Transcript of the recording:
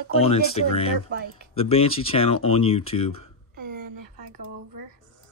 on Instagram, the Banshee Channel on YouTube. And then if I go over.